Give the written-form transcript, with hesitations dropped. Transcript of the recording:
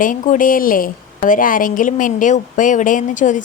കൂടെയല്ലേ? അവരാരെങ്കിലും എന്റെ ഉപ്പ എവിടെയെന്ന് ചോദിച്ചാൽ.